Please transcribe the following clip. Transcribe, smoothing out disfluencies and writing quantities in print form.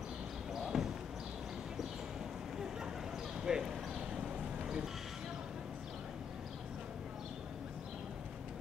When?